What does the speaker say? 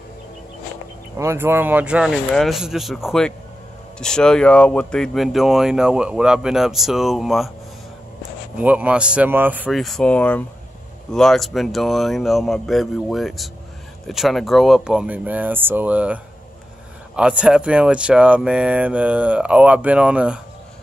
I'm enjoying my journey, man. This is just a quick to show y'all what they've been doing, you know, what I've been up to, what my semi-freeform locks been doing, you know, my baby wicks. They're trying to grow up on me, man. So I'll tap in with y'all, man. Oh, I've been on a